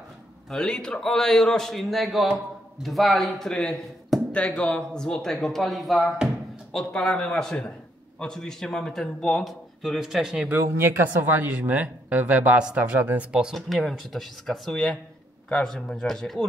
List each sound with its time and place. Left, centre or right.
0.5 s a man's voice: centre
10.6 s speech: right
11.1 s speech: right
13.6 s a man's voice: centre